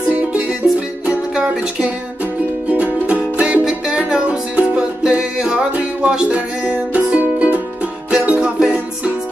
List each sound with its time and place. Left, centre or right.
0.1 s music: right
1.0 s music: centre
2.7 s music: right